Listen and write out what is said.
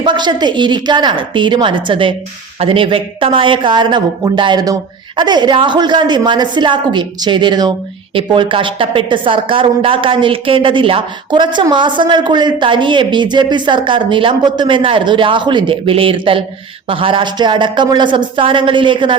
പ്രതിപക്ഷത്ത് ഇരിക്കാനാണ് തീരുമാനിച്ചത്. അതിന് വ്യക്തമായ കാരണവും ഉണ്ടായിരുന്നു. അത് രാഹുൽ ഗാന്ധി മനസ്സിലാക്കുകയും ചെയ്തിരുന്നു. ഇപ്പോൾ കഷ്ടപ്പെട്ട് സർക്കാർ ഉണ്ടാക്കാൻ നിൽക്കേണ്ടതില്ല, കുറച്ച് മാസങ്ങൾക്കുള്ളിൽ തനിയെ BJP സർക്കാർ നിലംപൊത്തുമെന്നായിരുന്നു രാഹുലിന്റെ വിലയിരുത്തൽ. മഹാരാഷ്ട്ര അടക്കമുള്ള സംസ്ഥാനങ്ങളിലേക്ക്.